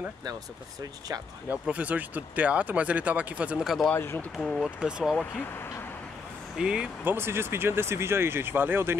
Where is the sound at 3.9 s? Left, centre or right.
Left.